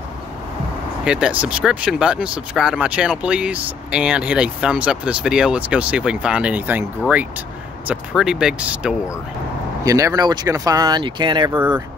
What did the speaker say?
Hit that subscription button, subscribe to my channel, please, and hit a thumbs up for this video. Let's go see if we can find anything great. It's a pretty big store. You never know what you're going to find. You can't ever